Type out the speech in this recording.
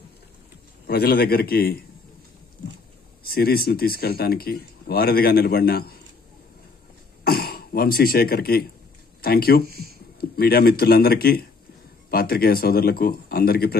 ప్రజల దగ్గరికి సిరీస్ను తీసుకెళ్ళటానికి వారధిగా నిలబడిన వంశీ శేఖర్కి thank you. Media మిత్రులందరికీ, పాత్రికేయ సోదరులకు అందరికీ.